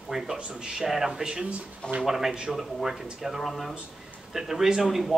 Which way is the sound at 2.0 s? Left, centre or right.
Centre.